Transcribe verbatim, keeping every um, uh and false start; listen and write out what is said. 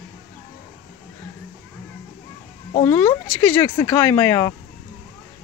Onunla mı çıkacaksın kaymaya?